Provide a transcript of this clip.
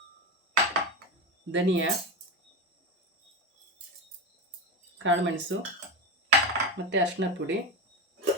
ಧನಿಯಾ, ಕಾಳುಮೆಣಸು ಮತ್ತು ಅರಿಶಿನ ಪುಡಿ.